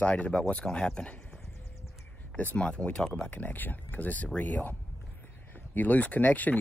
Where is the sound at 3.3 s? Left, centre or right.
Left.